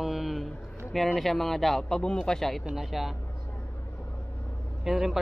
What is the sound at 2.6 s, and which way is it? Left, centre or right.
Speech, centre.